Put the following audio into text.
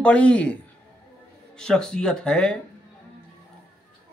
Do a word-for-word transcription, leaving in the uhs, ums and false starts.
बड़ी शख्सियत है।